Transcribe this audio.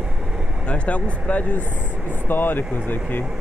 Nós temos alguns prédios históricos aqui.